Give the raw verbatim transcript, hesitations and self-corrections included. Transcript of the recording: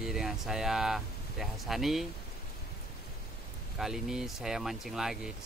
Dengan saya Teh Hasani. Kali ini saya mancing lagi di